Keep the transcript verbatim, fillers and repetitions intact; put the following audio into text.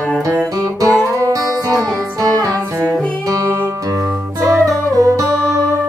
Will he raise his hands to thee?